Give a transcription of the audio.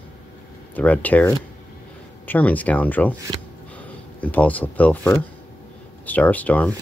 The Red Terror, Charming Scoundrel, Impulsive Pilfer, Starstorm.